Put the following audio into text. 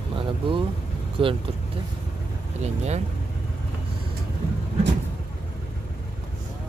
Mana bu ko'rinib turibdi, qilingan.